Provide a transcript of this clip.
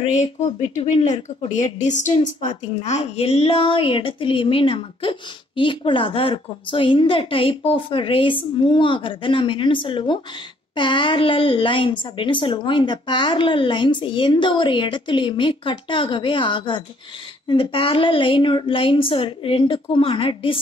ரேக்கும் பிட்வீனில் இருக்கக்கூடிய டிஸ்டன்ஸ் பார்த்தீங்கன்னா எல்லா இடத்துலையுமே நமக்கு ஈக்குவலாக தான் இருக்கும். ஸோ இந்த type of race move ஆகிறத நம்ம என்னென்னு சொல்லுவோம்? பேரலல் லைன்ஸ் அப்படின்னு சொல்லுவோம். இந்த பேரலல் லைன்ஸ் எந்த ஒரு இடத்துலையுமே கட் ஆகவே ஆகாது. இந்த பேரலல் லைன்ஸ் ரெண்டுக்குமான.